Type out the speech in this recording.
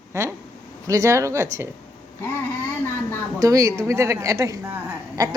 হ্যাঁ, ভুলে যাওয়ার রোগ আছে। হ্যাঁ হ্যাঁ, না না, তুমি তো একটা।